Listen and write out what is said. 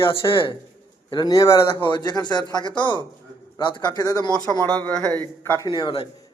আছে, এটা নিয়ে বেড়ায়। দেখো, যেখানে সে থাকে তো রাত কাঠি দেয় তো মশা মারার এই কাঠি নিয়ে বেড়ায়।